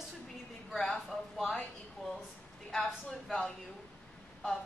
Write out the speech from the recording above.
This would be the graph of y equals the absolute value of